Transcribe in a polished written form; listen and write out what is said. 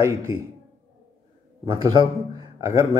आई थी। मतलब अगर मैं।